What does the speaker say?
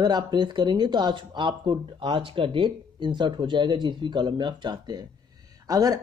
अगर आप प्रेस करेंगे तो आज आपको आज का डेट इंसर्ट हो जाएगा जिस भी कॉलम में आप चाहते हैं। अगर